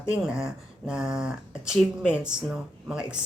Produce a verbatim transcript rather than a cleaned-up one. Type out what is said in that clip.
Na na achievements, no, mga.